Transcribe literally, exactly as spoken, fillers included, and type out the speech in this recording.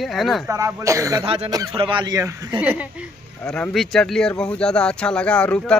है ना। तारा बोले गधा जन्म छोड़वा लिया। और हम भी चढ़ लिए और बहुत ज़्यादा अच्छा लगा। और रूपतारा।